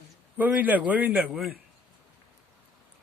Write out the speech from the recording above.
Govinda Govinda Govinda.